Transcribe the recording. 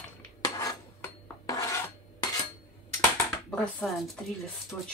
Бросаем 3 листочка.